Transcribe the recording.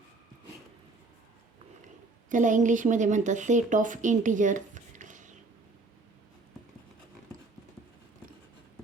त्याला इंग्लिशमध्ये म्हणतात set of integers.